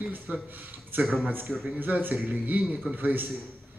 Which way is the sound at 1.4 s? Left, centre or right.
Centre.